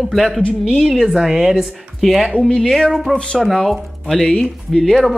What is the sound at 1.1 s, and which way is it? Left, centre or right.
Speech, centre.